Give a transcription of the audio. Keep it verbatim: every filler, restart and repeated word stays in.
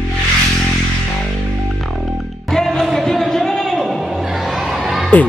¿Qué es lo que quiero yo? El